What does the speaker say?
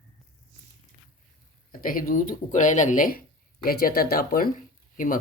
आता हे दूध उकळायला लागलं आहे. याच्यात आता आपण ही.